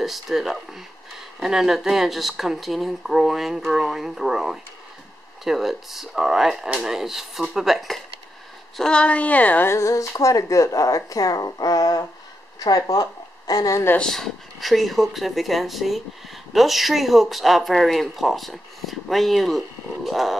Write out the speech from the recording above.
Twist it up, and then the thing just continue growing, growing, growing till it's alright, and then you just flip it back. So yeah, it's quite a good camera tripod. And then there's three hooks, if you can see. Those three hooks are very important when you